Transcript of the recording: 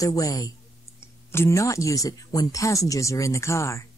Way. Do not use it when passengers are in the car.